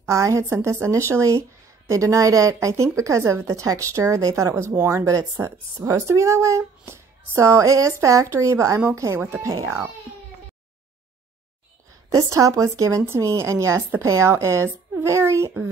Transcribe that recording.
I had sent this initially. They denied it, I think because of the texture. They thought it was worn, but it's supposed to be that way. So it is factory, but I'm okay with the payout. This top was given to me, and yes, the payout is very,